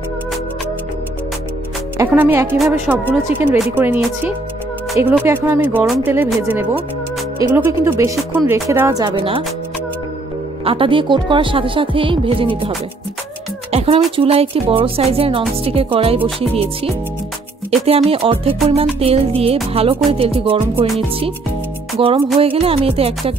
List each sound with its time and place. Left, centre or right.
2.0 s a woman's voice: centre
10.6 s speech: right
13.7 s music: right
14.1 s speech: right
20.6 s a woman's voice: centre
21.9 s music: right
22.4 s speech: right